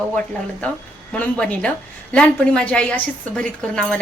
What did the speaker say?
वाट लागलं तर म्हणून बनवलं. लहानपणी माझी आई अशीच भरीत करून आम्हाला.